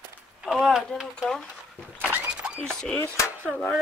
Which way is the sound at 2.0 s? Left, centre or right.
Right.